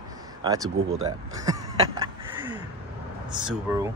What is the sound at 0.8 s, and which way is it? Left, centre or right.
Speech, right.